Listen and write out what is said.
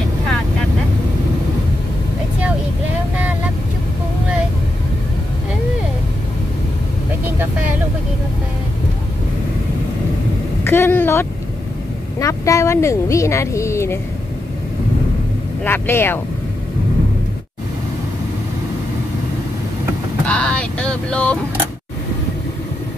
ขาดกันนะ ไปเที่ยวอีกแล้วน่ารักจุ๊บปุ้งเลย เออ ไปกินกาแฟลูกไปกินกาแฟ ขึ้นรถ นับได้ว่า1 วินาทีเนี่ย หลับแล้วไปเติมลม